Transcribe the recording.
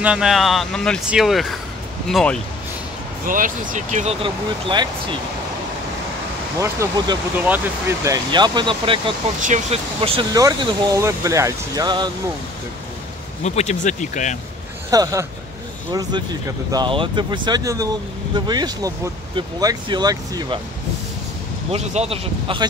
На 0,0. В залежності, які завтра будуть лекції, можна буде будувати свій день. Я би, наприклад, повчив щось по machine learning у, але, блядь, я, ну, типу. Ми потім запікаємо. Можу запікати, да. Але, типу, сьогодні не вийшло, бо, типу, лекції, лекції, івент. Може, завтра ж. А.